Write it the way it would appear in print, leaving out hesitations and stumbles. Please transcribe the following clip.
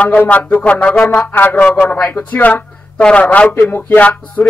जंगलमा दुःख नगर्न आग्रह गर्नुभएको थियो। तर राउटे मुखिया।